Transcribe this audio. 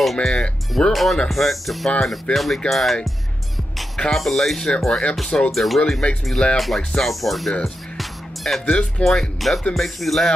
Oh man, we're on a hunt to find a Family Guy compilation or episode that really makes me laugh like South Park does. At this point, nothing makes me laugh.